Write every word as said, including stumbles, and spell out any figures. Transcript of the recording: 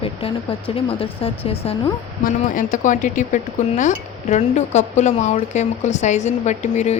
పెట్టాను పచ్చడి, మొదటిసారి చేశాను. మనము ఎంత క్వాంటిటీ పెట్టుకున్నా రెండు కప్పుల మామిడికాయ ముక్కల సైజుని బట్టి మీరు.